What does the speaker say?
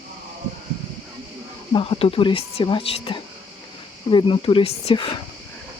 Багато туристів, бачите? Видно туристів.